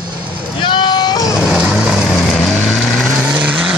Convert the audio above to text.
Yo!